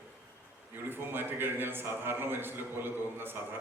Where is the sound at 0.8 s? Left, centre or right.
Right.